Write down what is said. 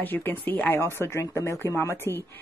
As you can see, I also drink the Milkymama tea.